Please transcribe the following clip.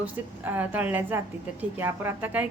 व्यवस्थित तळल्या जाते. तर ठीक आहे, आपण आता काय.